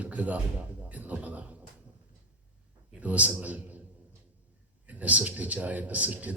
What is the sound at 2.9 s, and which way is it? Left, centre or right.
Speech, right.